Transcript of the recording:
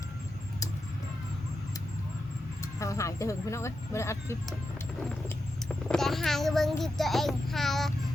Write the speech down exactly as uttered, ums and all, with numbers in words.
ห่างหายจะหึงพี่น้องเอ้ยไม่ได้อัดคลิป แต่หาเบิ่งคลิปตัวเองหา